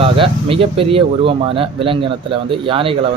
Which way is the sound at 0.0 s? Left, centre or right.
Right.